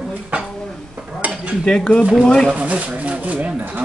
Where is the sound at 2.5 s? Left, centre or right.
Right.